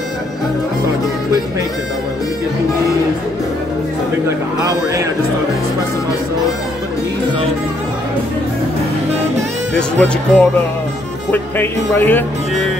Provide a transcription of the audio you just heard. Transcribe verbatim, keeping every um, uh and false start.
I started doing quick paintings. I went, let me get through these. So maybe like an hour in, I just started expressing myself, putting these on. This is what you call the quick painting right here? Yeah.